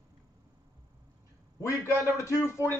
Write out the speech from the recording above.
We've got number 249.